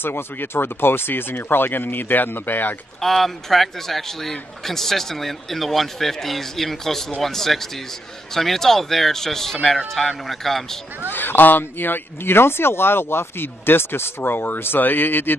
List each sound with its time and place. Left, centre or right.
0.0 s speech: left
3.0 s speech: centre
11.1 s speech: left